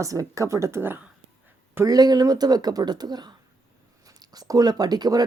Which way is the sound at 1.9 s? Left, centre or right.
Right.